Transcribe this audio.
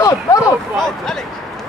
On, man on.